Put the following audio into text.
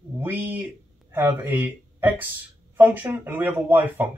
We have a x function and we have a y function.